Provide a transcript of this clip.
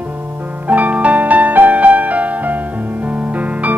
(no speech)